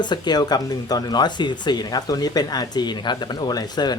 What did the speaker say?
สเกลกับ1ต่อ144 นะครับ ตัวนี้เป็น RG นะครับ Double O Riser.